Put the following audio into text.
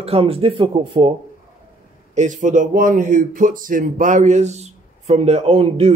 Becomes difficult for is for the one who puts in barriers from their own doing.